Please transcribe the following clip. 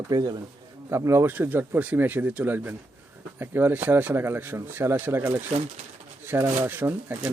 পেয়ে যাবেন। তো আপনারা অবশ্যই জটপট সিমে এসে দিয়ে চলে আসবেন। একেবারে সেরা সেরা কালেকশন, সেরা সেরা কালেকশন, সেরা ভার্সন।